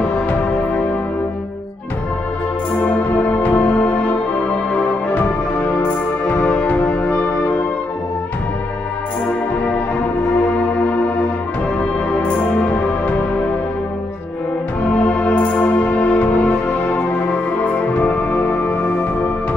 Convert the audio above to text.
(no speech)